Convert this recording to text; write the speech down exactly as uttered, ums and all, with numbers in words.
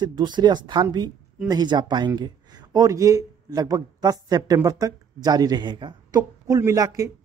दूसरे स्थान भी नहीं जा पाएंगे और ये लगभग दस सितंबर तक जारी रहेगा। तो कुल मिला के।